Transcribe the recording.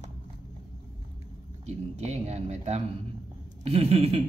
กินเก้งงานไม่ตั้ม